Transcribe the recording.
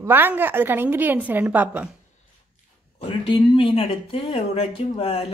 வாங்க அதுக்கான இன்க்ரீடியன்ஸ் என்னென்னு பார்ப்போம். ஒரு டின் மீன் எடுத்து உடைச்சி.